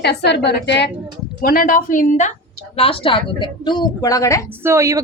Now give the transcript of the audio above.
ಟಸರ್ ಬರುತ್ತೆ. 1.5 ಇಂದ ಲಾಸ್ಟ್ ಆಗುತ್ತೆ, 2 ಒಳಗಡೆ. ಸೊ ಇವಾಗ.